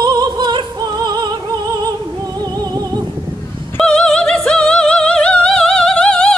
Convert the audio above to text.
Over far or more.